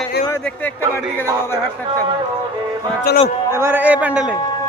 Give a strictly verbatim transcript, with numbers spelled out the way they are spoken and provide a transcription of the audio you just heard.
এভাবে দেখতে দেখতে বাড়ির দিকে যাবো আবার হাঁটতে হাঁটতে এখন। চলো এবার এই প্যান্ডেলে।